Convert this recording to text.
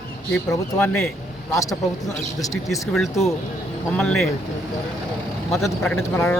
ఈ ప్రభుత్వాన్ని రాష్ట్ర ప్రభుత్వం దృష్టికి తీసుకువెళ్తూ మమ్మల్ని మద్దతు ప్రకటించమని.